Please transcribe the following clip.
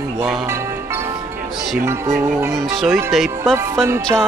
話，禪伴水地不分差。